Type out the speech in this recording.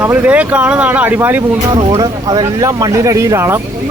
നമ്മളിതേ കാണുന്നതാണ് അടിമാലി മൂന്നാർ റോഡ്. അതെല്ലാം മണ്ണിനടിയിലാണ്.